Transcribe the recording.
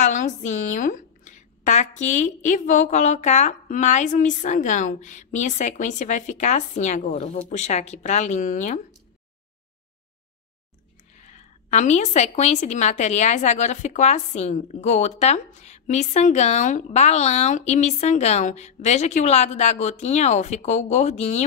Balãozinho, tá aqui, e vou colocar mais um miçangão. Minha sequência vai ficar assim agora. Eu vou puxar aqui pra linha. A minha sequência de materiais agora ficou assim: gota, miçangão, balão e miçangão. Veja que o lado da gotinha, ó, ficou gordinho.